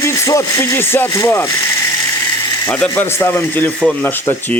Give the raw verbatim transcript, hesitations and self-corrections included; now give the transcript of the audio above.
дев'ятсот п'ятдесят ватт. А тепер ставимо телефон на штатив.